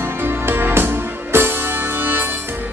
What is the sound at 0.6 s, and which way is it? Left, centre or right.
Music, right.